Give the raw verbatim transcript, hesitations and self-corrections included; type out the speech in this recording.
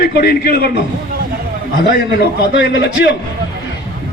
கொடியின் கீழ் வரணும். அதான் எங்க நோக்கம், அதான் எங்க லட்சியம்.